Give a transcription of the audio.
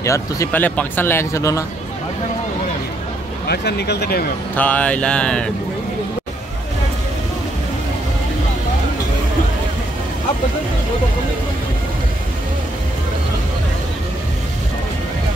यार तुसी पहले पाकिस्तान लैके चलो ना। पाकिस्तान निकलते टाइम थाईलैंड।